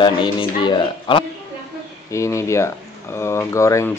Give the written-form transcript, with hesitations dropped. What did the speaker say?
Dan ini dia goreng.